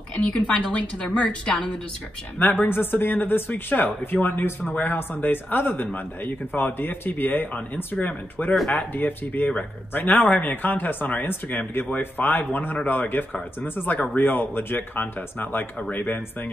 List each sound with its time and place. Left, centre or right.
0.1 s a woman's voice: centre
2.3 s speech: left